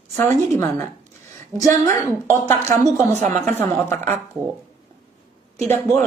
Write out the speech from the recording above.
Salahnya di mana? Jangan otak kamu kamu samakan sama otak aku. Tidak boleh.